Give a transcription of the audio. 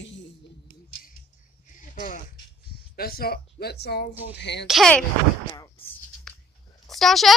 Let's all hold hands. Okay. Stasha.